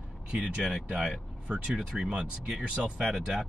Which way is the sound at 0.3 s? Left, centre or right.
Right.